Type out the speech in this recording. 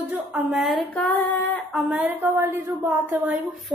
जो अमेरिका है, अमेरिका वाली जो बात है भाई वो।